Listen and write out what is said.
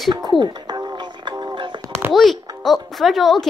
Cool. Wait, oh, fragile. Okay.